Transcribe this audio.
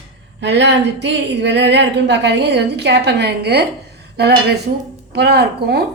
நல்லா வந்துட்டு இது வெள்ளை வெள்ளையாக இருக்குன்னு பார்க்காதீங்க. இது வந்து சேப்பங்கிழங்கு நல்லா சூப்பராக இருக்கும்.